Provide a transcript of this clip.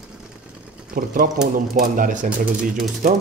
Purtroppo non può andare sempre così, giusto?